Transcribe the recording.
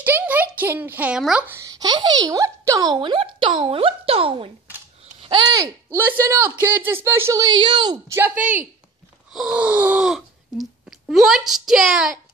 Hey, camera. Hey, what doing? What doing? What doing? Hey, listen up, kids, especially you, Jeffy. What's that?